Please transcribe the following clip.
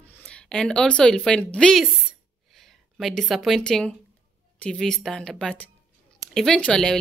And also you'll find this, my disappointing TV stand, but eventually I will.